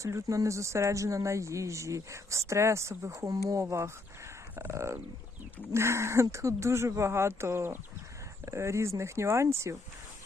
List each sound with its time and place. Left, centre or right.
0.0 s speech: right